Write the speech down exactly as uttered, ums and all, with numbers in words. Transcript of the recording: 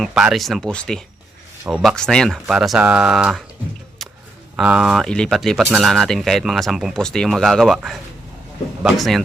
Paris ng poste. O, box na yan para sa ah, ilipat-lipat na lang natin kahit mga sampung poste yung magagawa. Box na yan.